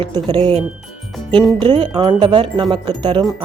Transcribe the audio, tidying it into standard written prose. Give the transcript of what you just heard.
வாழ்த்துகிறேன். இன்று ஆண்டவர் நமக்கு தரும்.